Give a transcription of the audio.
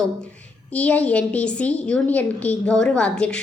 EINTC యూనియన్కి గౌరవ అధ్యక్షుడు.